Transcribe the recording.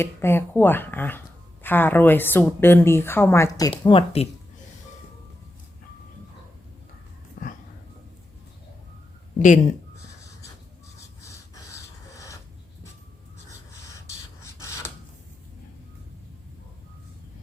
แม่ขั้วอ่ะพารวยสูตรเดินดีเข้ามา7งวดติด เด่น